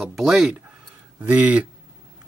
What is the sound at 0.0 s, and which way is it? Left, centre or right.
Speech, centre.